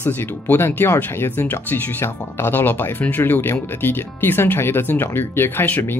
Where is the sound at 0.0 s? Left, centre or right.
Left.